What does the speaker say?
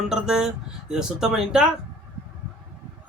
பண்ணுறது? இதை சுத்தம் பண்ணிட்டா.